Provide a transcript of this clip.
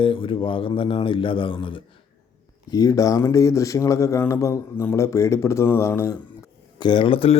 ഒരു ഭാഗം തന്നെയാണ് ഇല്ലാതാകുന്നത്. ഈ ഡാമിന്റെ ഈ ദൃശ്യങ്ങളൊക്കെ കാണുമ്പോൾ നമ്മളെ പേടിപ്പെടുത്തുന്നതാണ്. കേരളത്തിൽ.